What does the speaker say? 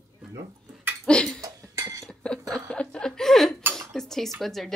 No. His taste buds are dead.